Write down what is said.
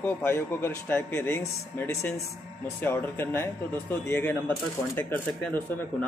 को भाइयों को अगर इस टाइप के रिंग्स, मेडिसिन्स मुझसे ऑर्डर करना है तो दोस्तों दिए गए नंबर पर कांटेक्ट कर सकते हैं। दोस्तों मैं कुणाल।